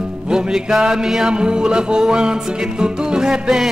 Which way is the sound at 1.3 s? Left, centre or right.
Right.